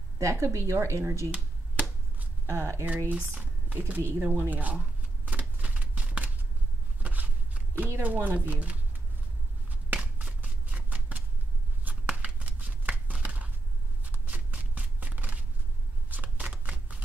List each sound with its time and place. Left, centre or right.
0.2 s speech: right
1.3 s finger snapping: right
2.4 s speech: right
3.1 s speech: right
4.2 s a sound: right
8.0 s speech: right
10.4 s a sound: right
11.8 s shuffling cards: right
13.1 s chopping: right
14.0 s shuffling cards: right